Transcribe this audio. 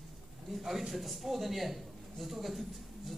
A vidite, ta spoden je, zato ga tudi.